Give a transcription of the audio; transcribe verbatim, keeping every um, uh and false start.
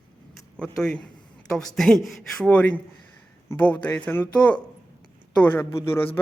Отой товстий шворінь бовтається. Ну то теж буду розбирати.